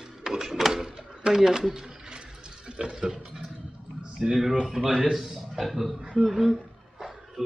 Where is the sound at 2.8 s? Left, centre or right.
Right.